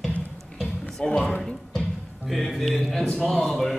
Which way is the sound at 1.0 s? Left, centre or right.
Left.